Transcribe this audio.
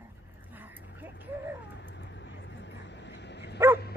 Good girl. That's good girl.